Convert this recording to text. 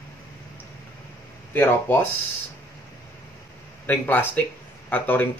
Tiropos, ring plastik atau ring